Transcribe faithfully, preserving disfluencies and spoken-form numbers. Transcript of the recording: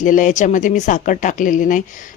याच्यामध्ये मी साखर टाकलेली नाही.